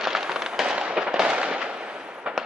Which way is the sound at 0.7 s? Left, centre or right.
Right.